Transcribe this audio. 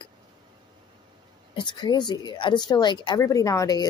It's crazy. I just feel like everybody nowadays